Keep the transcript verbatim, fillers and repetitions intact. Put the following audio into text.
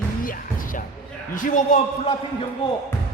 이야, 샷. 이십오 번 flopping 경고.